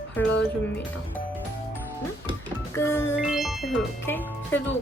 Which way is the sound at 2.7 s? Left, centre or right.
Centre.